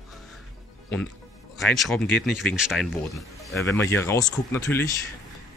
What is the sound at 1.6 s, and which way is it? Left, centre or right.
Speech, centre.